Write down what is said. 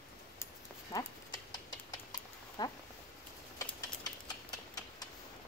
Back. Back.